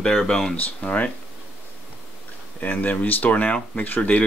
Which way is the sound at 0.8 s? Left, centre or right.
Left.